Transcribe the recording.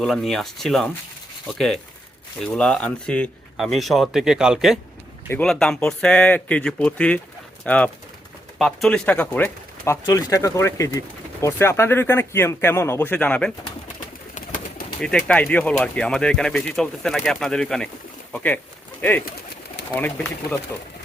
এগুলা নিয়ে আসছিলাম। ওকে, এগুলা আনছি আমি শহর থেকে কালকে। এগুলার দাম পড়ছে কেজি প্রতি 45 টাকা করে, 45 টাকা করে কেজি পড়ছে। আপনাদের ওইখানে কি কেমন অবশ্যই জানাবেন। এটা একটা আইডিয়া হলো আর কি, আমাদের এখানে বেশি চলতেছে নাকি আপনাদের ওইখানে। ওকে, এই অনেক বেশি ক্ষুধার্ত।